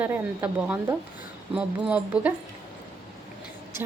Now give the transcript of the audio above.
ఎంత బాగుందో, మబ్బు మబ్బుగా.